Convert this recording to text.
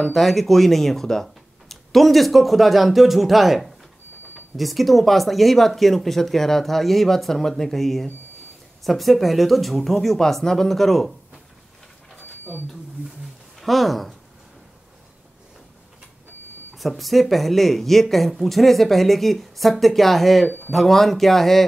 जानता है कि कोई नहीं है खुदा। तुम जिसको खुदा जानते हो झूठा है, जिसकी तुम उपासना, यही बात केन उपनिषद कह रहा था, यही बात सरमद ने कही है। सबसे पहले तो झूठों की उपासना बंद करो। हाँ, सबसे पहले ये पूछने से पहले कि सत्य क्या है, भगवान क्या है।